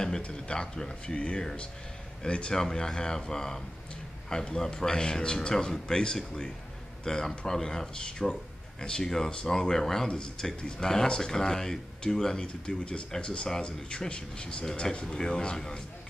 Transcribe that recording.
Haven't been to the doctor in a few years, and they tell me I have high blood pressure. And she tells me basically that I'm probably gonna have a stroke. And she goes, the only way around is to take these pills. I asked her, can I do what I need to do with just exercise and nutrition? And she said, take the pills, you're gonna